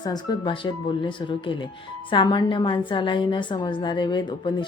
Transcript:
संस्कृत भाषेत बोलणे सुरू केले. सामान्य माणसालाही न समजणारे वेद, उपनिषद.